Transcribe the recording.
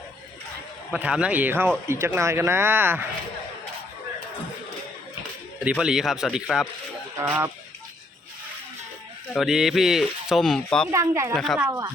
มาถามนางเอกเข้าอีกจักหน่อยกันนะ สวัสดีพ่อหลีครับ สวัสดีครับ ครับ สวัสดีพี่ส้มป๊อก ดังใหญ่แล้ว นะครับ เราอ่ะ